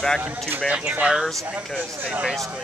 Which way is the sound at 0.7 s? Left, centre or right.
Right.